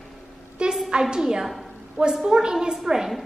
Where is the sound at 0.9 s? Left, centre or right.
Centre.